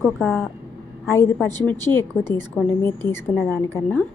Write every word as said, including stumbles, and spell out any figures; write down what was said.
ఒక ఐదు పచ్చిమిర్చి ఎక్కువ తీసుకోండి మీరు తీసుకున్న దానికన్నా.